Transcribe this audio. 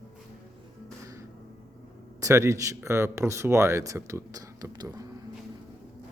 Ця річ просувається тут. Тобто.